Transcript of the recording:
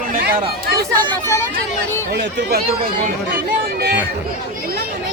ಖಾರ. ಮಸಾಲೆ ಚುರ್ಮುರಿ. 10 ರೂಪಾಯಿ, 10 ರೂಪಾಯಿ. ಕಡಲೆ ಉಂಡೆ ಎಲ್ಲ.